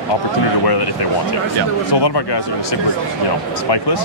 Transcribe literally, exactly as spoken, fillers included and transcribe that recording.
Opportunity to wear that if they want to. Yeah. So a lot of our guys are going to stick with, you know, spikeless.